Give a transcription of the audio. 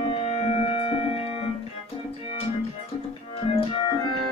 (no speech)